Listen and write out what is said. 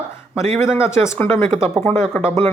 మరి ఈ విధంగా చేసుకుంటే మీకు తప్పకుండా యొక్క డబ్బులు.